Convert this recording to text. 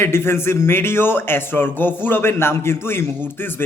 Defensive মেডিও অ্যাসরর গফুরভের নাম কিন্তু এই মুহূর্তে।